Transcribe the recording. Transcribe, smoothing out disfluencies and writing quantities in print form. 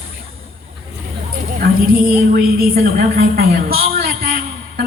เอาดีๆคุยดีๆสรุปแล้วใครแต่ง พระองค์แหละแต่ง